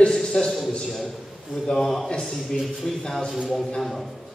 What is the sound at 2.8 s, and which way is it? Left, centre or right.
Speech, centre.